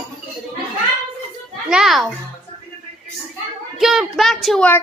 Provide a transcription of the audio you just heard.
Now, go back to work.